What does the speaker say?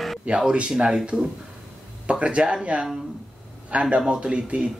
Ya, orisinal itu pekerjaan yang Anda mau teliti.